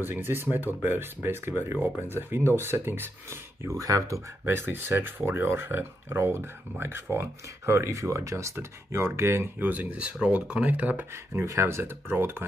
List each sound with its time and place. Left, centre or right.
0.0 s speech: right
3.6 s speech: right
4.5 s speech: right
9.7 s speech: right
11.4 s speech: right